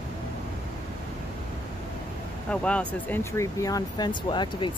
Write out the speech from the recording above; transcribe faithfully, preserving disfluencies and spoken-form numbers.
Oh wow, it says entry beyond fence will activate